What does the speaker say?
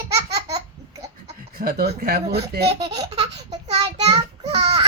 ขอโทษครับพูดสิ ขอโทษค่ะ